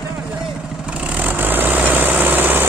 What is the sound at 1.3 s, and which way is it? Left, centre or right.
Vehicle, right.